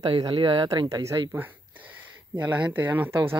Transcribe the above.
Y salida ya 36, pues. Ya la gente ya no está usando.